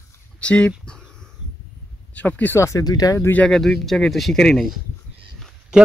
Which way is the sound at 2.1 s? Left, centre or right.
Centre.